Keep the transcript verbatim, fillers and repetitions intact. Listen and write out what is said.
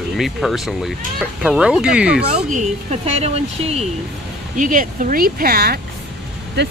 Me personally. Pierogies. Pierogies, potato and cheese. You get three packs. This